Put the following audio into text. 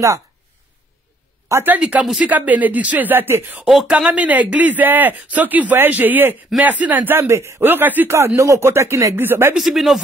Nga ata likambo sika bénédiction eza te, okangami na église. Soki voyage ye, merci na Nzambe. Oyoka sika ndenge okɔtaki na église, bayebisi bino.